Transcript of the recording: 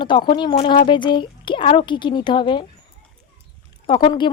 তখনই মনে হবে যে আরও কী কী নিতে হবে, তখন গিয়ে।